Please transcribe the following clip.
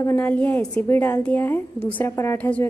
बना लिया है, इसे भी डाल दिया है। दूसरा पराठा जो है।